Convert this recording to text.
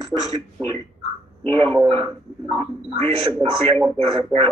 Imamo više pacijenata za koje